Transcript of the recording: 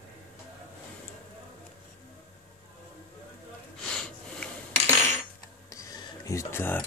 Итак.